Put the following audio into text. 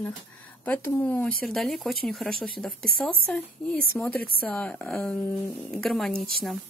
Поэтому сердолик очень хорошо сюда вписался и смотрится гармонично.